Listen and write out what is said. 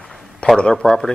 Part of their property?